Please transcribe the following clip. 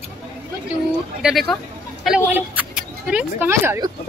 इधर देखो, hello hello, अरे कहाँ जा रहे हो?